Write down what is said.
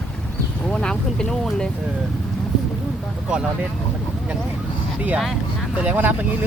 โอ้น้ำขึ้นไปนู่นเลย เออ เมื่อก่อนเราเล่นมันยังเตี้ยแสดงว่าน้ำตรงนี้ลึก